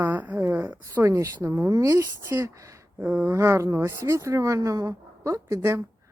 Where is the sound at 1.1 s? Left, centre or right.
Right.